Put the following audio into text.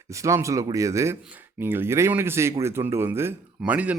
இஸ்லாம் சொல்லக்கூடியது நீங்கள் இறைவனுக்கு செய்யக்கூடிய தொண்டு வந்து மனிதன்.